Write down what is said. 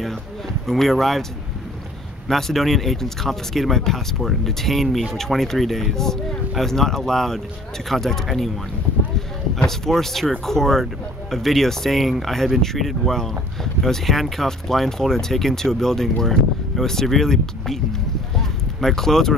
When we arrived, Macedonian agents confiscated my passport and detained me for 23 days. I was not allowed to contact anyone. I was forced to record a video saying I had been treated well. I was handcuffed, blindfolded, and taken to a building where I was severely beaten. My clothes were